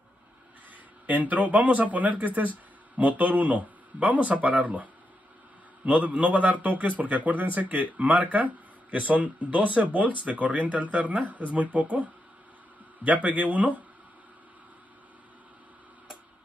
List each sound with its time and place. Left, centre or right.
1.0 s speech: right
5.9 s a man's voice: right